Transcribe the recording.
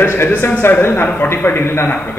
Adjacent side ಅಲ್ಲಿ ನಾನು 45 degree ನಾನು ಹಾಕಬೇಕು.